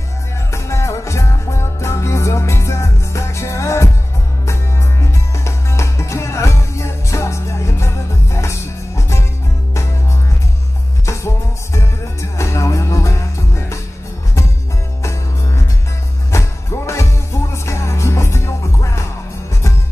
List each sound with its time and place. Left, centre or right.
0.5 s music: left
5.1 s music: left
11.1 s music: left
15.0 s music: left